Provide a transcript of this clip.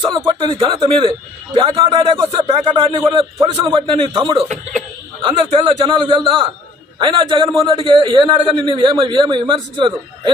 కొట్టిన ఘనత మీదే. పేకాట ఆడాకొస్తే పేకాట ఆడిని కూడా పోలీసులు కొట్టిన నీ తమ్ముడు. అందరు తెలుదా, జనాలకు తెలుదా? అయినా జగన్మోహన్ రెడ్డికి ఏనాడు కానీ నువ్వు ఏమి విమర్శించలేదు.